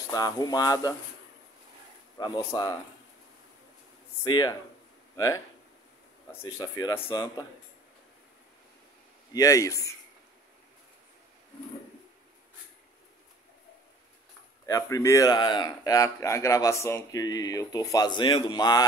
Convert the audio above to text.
Está arrumada para nossa ceia, né? A Sexta-feira Santa. E é isso. É a primeira, é a gravação que eu estou fazendo, mas